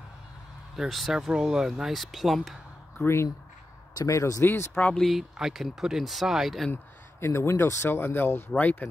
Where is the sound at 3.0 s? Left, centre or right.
Left.